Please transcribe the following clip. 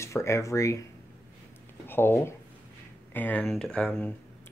For every hole, and